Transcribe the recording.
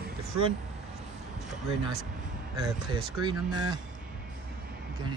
The front, it's got a really nice clear screen on there. Again,